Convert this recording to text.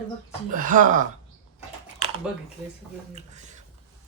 हा. बघितलंय सगळं.